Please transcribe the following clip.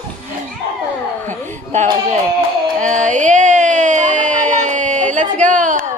Tawa siya eh. Yay! Let's go!